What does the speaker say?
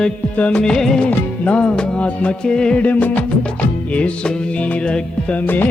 రక్తమే నా ఆత్మకేడము, యేసు నీ రక్తమే.